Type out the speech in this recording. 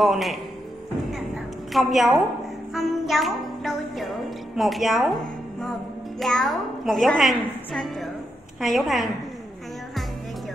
Nè. Không dấu. Không dấu, đôi chữ. Một dấu. Một dấu. Một dấu thăng. Sao chữ. Hai dấu thăng. Hai dấu thăng.